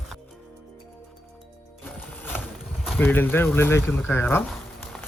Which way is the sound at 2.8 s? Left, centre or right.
Centre.